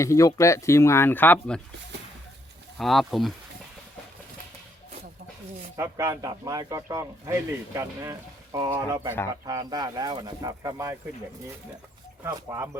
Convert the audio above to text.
ยกและทีมงานครับ ครับผม ครับการตัดไม้ก็ต้องให้หลีกกันนะพอเราแบ่งประธานได้แล้วนะครับ ถ้าไม้ขึ้นอย่างนี้เนี่ยถ้าขวามือ